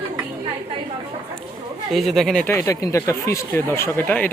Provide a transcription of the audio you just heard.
এই যে দেখেন, এটা কিন্তু একটা ফিশ ট্রে দর্শক। এটা।